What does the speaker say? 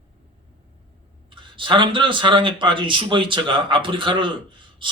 사람들은 사랑에 빠진 슈바이처가 아프리카를